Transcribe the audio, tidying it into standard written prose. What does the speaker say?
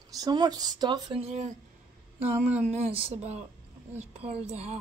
So much stuff in here that I'm gonna miss about this part of the house.